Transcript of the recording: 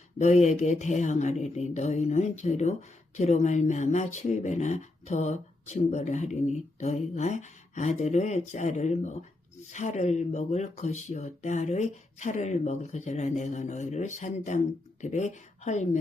너희에게 대항하리니 너희는 죄로 말미암아 7배나 더 징벌을 하리니 너희가 아들을 살을 먹을 것이요 딸의 살을 먹을 것이라. 내가 너희를 산당들의 헐며.